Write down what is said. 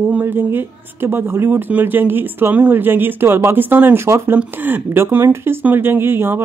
वो मिल जाएंगे। इसके बाद हॉलीवुड मिल जाएंगी, इस्लामी मिल जाएंगी। इसके बाद Pakistan and short film documentaries मिल जाएंगी। यहाँ पर।